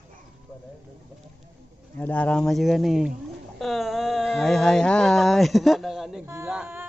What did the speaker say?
Ada Arama juga nih. Hai hai hai. Pemandangannya gila.